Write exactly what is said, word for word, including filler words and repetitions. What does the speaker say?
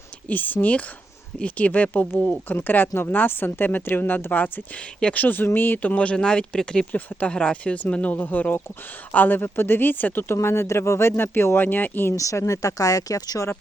І сніг, який випав був конкретно в нас сантиметрів на двадцять. Якщо зумію, то може навіть прикріплю фотографію з минулого року. Але ви подивіться, тут у мене древовидна піонія інша, не така, як я вчора.